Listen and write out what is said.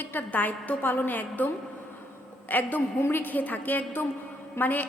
একটা দায়িত্ব পালনে একদম একদম হুমড়ি খেয়ে থাকে, একদম মানে।